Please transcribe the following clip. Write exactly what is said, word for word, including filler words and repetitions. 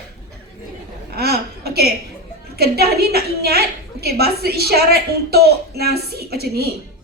Ah, okey. Kedah ni nak ingat, okey, bahasa isyarat untuk nasi macam ni.